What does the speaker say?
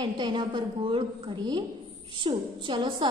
તો એના પર ગોળ કરીશું. ચલો.